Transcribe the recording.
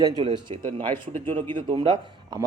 চলে এসছে। তো নাইট শ্যুটের জন্য কিন্তু তোমরা।